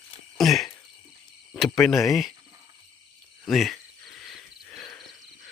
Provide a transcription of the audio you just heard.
จะไปไหน นี่